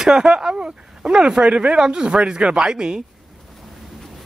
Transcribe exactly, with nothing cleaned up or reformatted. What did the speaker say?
I'm, I'm not afraid of it. I'm just afraid it's gonna bite me.